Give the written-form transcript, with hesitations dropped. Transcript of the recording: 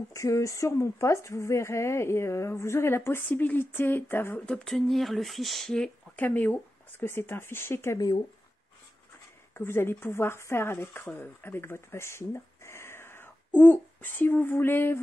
Donc, sur mon post, vous verrez et vous aurez la possibilité d'obtenir le fichier en Cameo, parce que c'est un fichier Cameo que vous allez pouvoir faire avec votre machine. Ou si vous voulez,